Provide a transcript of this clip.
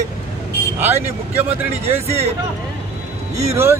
ఆయన్ని ముఖ్యమంత్రిని చేసి ఈరోజు.